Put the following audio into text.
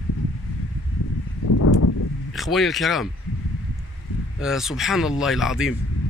إخواني الكرام، سبحان الله العظيم.